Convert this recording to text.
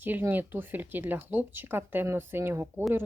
Шкільні туфельки для хлопчика темно-синього кольору.